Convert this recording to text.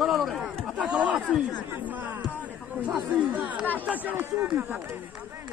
Attaccalo Massi! Massi! Attaccalo subito!